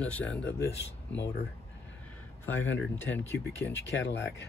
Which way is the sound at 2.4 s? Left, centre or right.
Left.